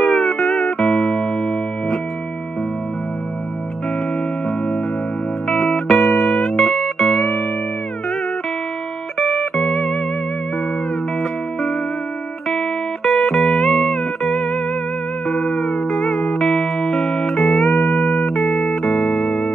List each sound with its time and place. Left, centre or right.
0.0 s music: centre
0.9 s music: centre
5.5 s music: centre
5.9 s music: centre
7.2 s music: left
9.4 s music: centre
12.5 s music: centre
15.5 s music: centre
17.0 s music: left
17.4 s music: centre
19.2 s music: left